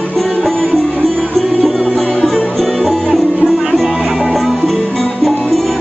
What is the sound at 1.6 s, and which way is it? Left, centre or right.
Music, centre.